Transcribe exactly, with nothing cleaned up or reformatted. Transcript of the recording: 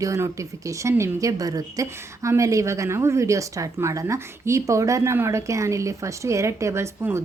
Notification ನಿಮಗೆ ಬರುತ್ತೆ. ಆಮೇಲೆ ಇವಾಗ ನಾವು ವಿಡಿಯೋ ಸ್ಟಾರ್ಟ್ ಮಾಡೋಣ. ಈ ಪೌಡರ್ನ ಮಾಡೋಕ್ಕೆ ನಾನಿಲ್ಲಿ ಫಸ್ಟು ಎರಡು ಟೇಬಲ್ ಸ್ಪೂನ್.